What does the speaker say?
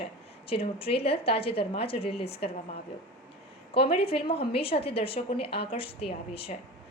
જેનું ટ્રેલર તાજેતરમાં જ રિલીઝ કરવામાં આવ્યું. કોમેડી ફિલ્મો હંમેશાથી દર્શકોને આકર્ષતી આવી છે.